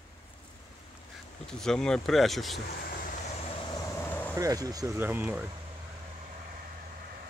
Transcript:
Что ты за мной прячешься? Прячешься за мной.